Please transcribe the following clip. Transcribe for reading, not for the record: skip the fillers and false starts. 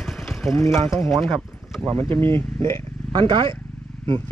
ผมมีลางสังหรณ์ครับ ว่ามันจะมีเนี่ย พันไกด์